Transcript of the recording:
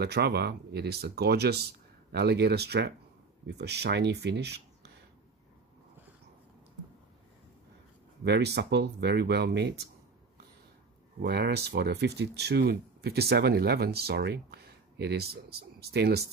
Calatrava, it is a gorgeous alligator strap with a shiny finish. Very supple, very well made. Whereas for the 5711, sorry, it is stainless